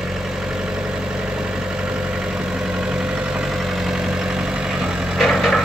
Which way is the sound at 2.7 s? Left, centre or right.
Centre.